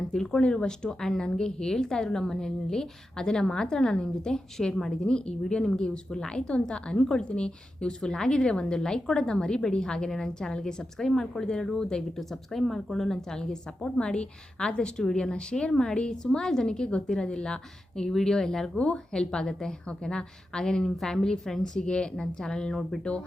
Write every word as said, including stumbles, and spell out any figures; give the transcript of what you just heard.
ತಿಳ್ಕೊಂಡಿರುವಷ್ಟು and ನನಗೆ ಹೇಳ್ತಾಯಿದ್ರು ನಮ್ಮ ಮನೆಯಲ್ಲಿ, ಅದನ್ನು ಮಾತ್ರ ನಾನು ನಿಮ್ಮ ಜೊತೆ ಶೇರ್ ಮಾಡಿದ್ದೀನಿ. ಈ ವಿಡಿಯೋ ನಿಮಗೆ ಯೂಸ್ಫುಲ್ ಆಯಿತು ಅಂತ ಅಂದ್ಕೊಳ್ತೀನಿ. ಯೂಸ್ಫುಲ್ ಆಗಿದ್ದರೆ ಒಂದು ಲೈಕ್ ಕೊಡೋದನ್ನ ಮರಿಬೇಡಿ. ಹಾಗೆಯೇ ನನ್ನ ಚಾನಲ್ಗೆ ಸಬ್ಸ್ಕ್ರೈಬ್ ಮಾಡ್ಕೊಳ್ಳದಿರೋರು ದಯವಿಟ್ಟು ಸಬ್ಸ್ಕ್ರೈಬ್ ಮಾಡಿಕೊಂಡು ನನ್ನ ಚಾನಲ್ಗೆ ಸಪೋರ್ಟ್ ಮಾಡಿ. ಆದಷ್ಟು ವಿಡಿಯೋನ ಶೇರ್ ಮಾಡಿ. ಸುಮಾರು ಜನಕ್ಕೆ ಗೊತ್ತಿರೋದಿಲ್ಲ, ಈ ವಿಡಿಯೋ ಎಲ್ಲರಿಗೂ ಹೆಲ್ಪ್ ಆಗುತ್ತೆ, ಓಕೆನಾ? ಹಾಗೆಯೇ ನಿಮ್ಮ ಫ್ಯಾಮಿಲಿ ಫ್ರೆಂಡ್ಸಿಗೆ ನನ್ನ ಚಾನಲ್ ನೋಡಿಬಿಟ್ಟು.